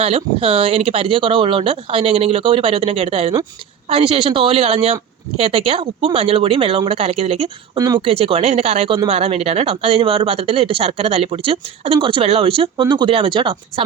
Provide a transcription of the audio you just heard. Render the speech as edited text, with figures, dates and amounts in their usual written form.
എന്നാലും എനിക്ക് പരിചയക്കുറവുള്ളതുകൊണ്ട് അതിനെങ്ങനെയെങ്കിലുമൊക്കെ ഒരു പരുവത്തിനൊക്കെ എടുത്തായിരുന്നു. അതിനുശേഷം തോല് കളഞ്ഞ ഏത്തയ്ക്ക ഉപ്പും മഞ്ഞൾ പൊടിയും വെള്ളവും കൂടെ കലക്കിയതിലേക്ക് ഒന്ന് മുക്കി വെച്ചേക്കുവാണ്. ഇതിന്റെ കറയൊക്കെ ഒന്ന് മാറാൻ വേണ്ടിയിട്ടാണ് കേട്ടോ. അത് കഴിഞ്ഞ് വേറൊരു പാത്രത്തിൽ ഇട്ട് ശർക്കര തല്ലിപ്പൊടിച്ച് അതും കുറച്ച് വെള്ളം ഒഴിച്ച് ഒന്ന് കുതിരാൻ വെച്ചു കേട്ടോ.